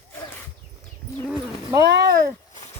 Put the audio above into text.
Ba.